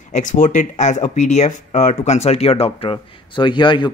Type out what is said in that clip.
export it as a PDF to consult your doctor. So here you